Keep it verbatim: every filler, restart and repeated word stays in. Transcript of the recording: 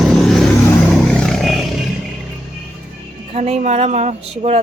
এখানেই মারা মা শিবরাত্রি।